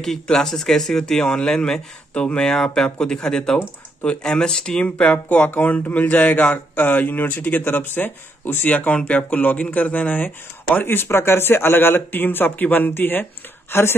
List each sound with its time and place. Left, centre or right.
0.0 s speech: centre; by 13.9 s left